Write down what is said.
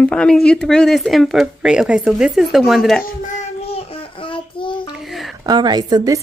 Mommy, you threw this in for free. Okay, so this is the one that I... All right, so this